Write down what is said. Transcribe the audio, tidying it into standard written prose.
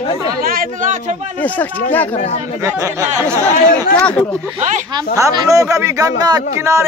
ये शख्स क्या कर रहा है? ये शख्स क्या कर रहा है? हम लोग अभी गंगा किनारे।